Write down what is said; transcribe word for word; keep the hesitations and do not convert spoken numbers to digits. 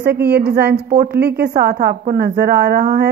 जैसे कि ये डिज़ाइन पोटली के साथ आपको नज़र आ रहा है।